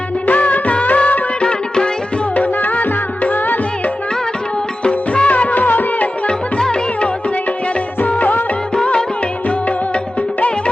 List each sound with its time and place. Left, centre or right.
0.3 s music of bollywood: left
1.5 s music: centre
2.3 s music: left
4.8 s music: left
6.2 s music: centre
8.0 s music of bollywood: left
8.7 s music: centre